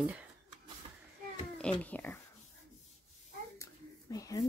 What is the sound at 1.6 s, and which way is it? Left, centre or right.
Speech, centre.